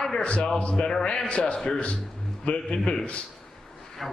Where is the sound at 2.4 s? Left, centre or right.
Left.